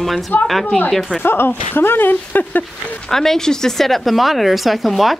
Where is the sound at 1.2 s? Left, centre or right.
Left.